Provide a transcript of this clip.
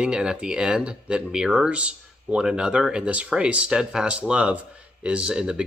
And at the end that mirrors one another. And this phrase, steadfast love, is in the